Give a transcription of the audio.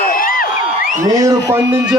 మీరు పండించే.